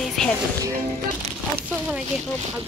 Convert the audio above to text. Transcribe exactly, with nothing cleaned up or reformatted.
It's heavy. Also, when I get home, I'll